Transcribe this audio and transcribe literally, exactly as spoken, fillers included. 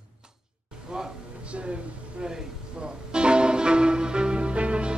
One, two, three, four.